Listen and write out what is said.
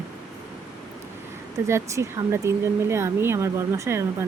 তো যাচ্ছি আমরা তিনজন মিলে, আমি, আমার বরমশাই আর আমার।